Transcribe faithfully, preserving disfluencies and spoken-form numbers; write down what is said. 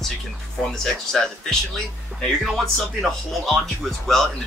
So you can perform this exercise efficiently. Now you're gonna want something to hold onto as well in the